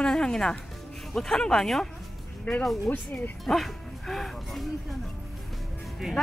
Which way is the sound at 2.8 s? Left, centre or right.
Left.